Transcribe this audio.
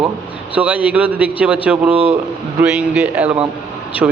So guys, এগুলোতে দেখতে পাচ্ছ পুরো ড্রয়িং অ্যালবাম ছবি।